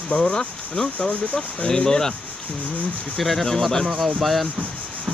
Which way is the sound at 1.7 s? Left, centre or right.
Centre.